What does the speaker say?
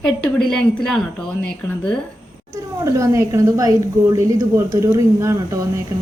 8 പിടി ലെങ്ത്തിലാണ് കേട്ടോ വന്നേക്കണത്. ഒരു മോഡൽ വന്നേക്കണത് വൈറ്റ് ഗോൾഡിൽ ഇതുപോലത്തെ ഒരു റിംഗ് ആണ് കേട്ടോ വന്നേക്കണത്.